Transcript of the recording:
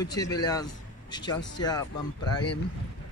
Veľa šťastia vám prajem.